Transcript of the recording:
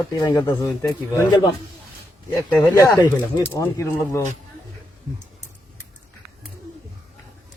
গেলতাছুন তে কিবা? গেলবাম। একটাই হইলা। একটাই হইলাম। অন কিরম লাগলো?